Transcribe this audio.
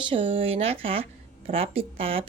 เชยนะคะ พระปิดตา